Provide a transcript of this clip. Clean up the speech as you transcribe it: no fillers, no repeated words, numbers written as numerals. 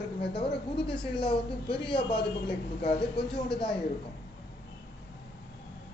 இருக்குமே தவிர குரு திசையில் வந்து பெரிய பாதிப்புகளை கொடுக்காது, கொஞ்சோண்டு தான் இருக்கும்.